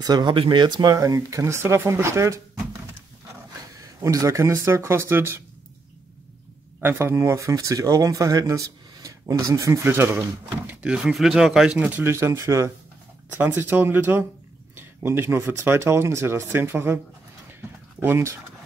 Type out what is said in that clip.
Deshalb habe ich mir jetzt mal einen Kanister davon bestellt. Und dieser Kanister kostet einfach nur 50 Euro im Verhältnis und es sind 5 Liter drin. Diese 5 Liter reichen natürlich dann für 20.000 Liter und nicht nur für 2.000, ist ja das Zehnfache. Und